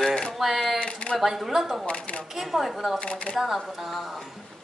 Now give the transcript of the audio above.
정말 정말 많이 놀랐던 것 같아요. K-팝의 문화가 정말 대단하구나.